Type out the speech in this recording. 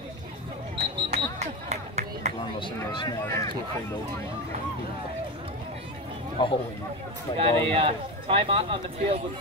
Run with some little small, 2 or 3 balls in. Oh, got a timeout on the field with.